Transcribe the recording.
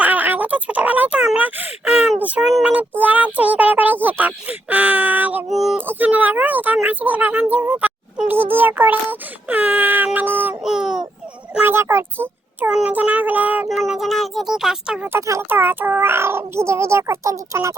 আর আগে তো ছোটবেলায় তো আমরা ভীষণ মানে পেয়ারা চুরি করে করে খেতাম। আর এখানে দেখো, এটা মাছেদের বাগান, যেহেতু ভিডিও করে মানে মজা করছি। তো অন্যজনার হলে, অন্যজনার যদি গাছটা হতো তাহলে তো অত আর ভিডিও ভিডিও করতে দিত না।